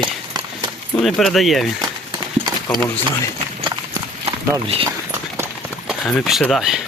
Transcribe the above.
Ну не передає він. Кому зробити. Добре. А ми пішли далі.